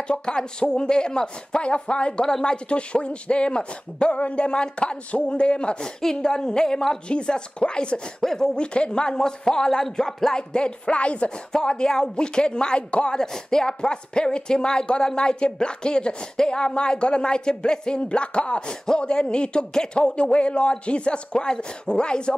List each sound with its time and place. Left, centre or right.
0.1 s speech: left
8.2 s speech: centre
8.5 s speech: left
11.5 s speech: centre